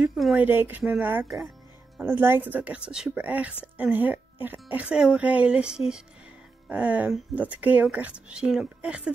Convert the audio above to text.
Super mooie dekens mee maken. Want het lijkt het ook echt super echt en echt heel realistisch. Dat kun je ook echt zien op echte.